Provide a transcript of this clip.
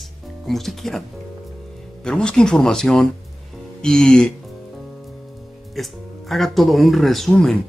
Como usted quiera. Pero busque información y haga todo un resumen.